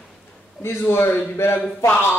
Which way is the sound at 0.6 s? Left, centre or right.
Left.